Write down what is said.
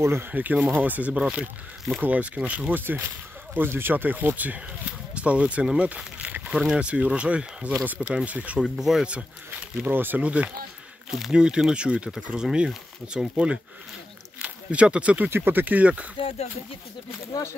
Поле, яке намагалися зібрати миколаївські наші гості. Ось дівчата і хлопці ставили цей намет, охороняють свій урожай. Зараз питаємося їх, що відбувається. Зібралися люди. Тут днюють і ночують, я так розумію, на цьому полі. Дівчата, це тут типу такі, як Да, зайдите, наши.